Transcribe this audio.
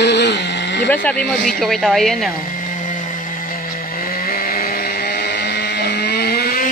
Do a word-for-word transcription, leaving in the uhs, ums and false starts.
Di ba sabi mo video kita? Ayan na. Oh.